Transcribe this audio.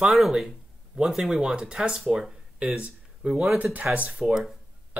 Finally, one thing we want to test for is we wanted to test for a